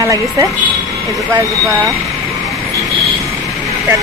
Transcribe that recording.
লাগিছে এজোপা এজোপা।